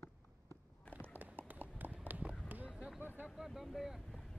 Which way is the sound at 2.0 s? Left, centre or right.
Centre.